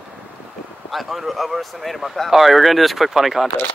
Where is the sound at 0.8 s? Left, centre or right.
Centre.